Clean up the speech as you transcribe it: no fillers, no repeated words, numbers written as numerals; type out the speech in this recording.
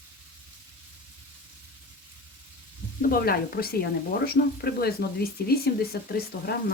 Добавляю просіяне борошно, приблизно 280-300 грам.